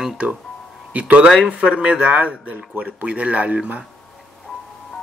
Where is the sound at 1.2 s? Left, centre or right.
Centre.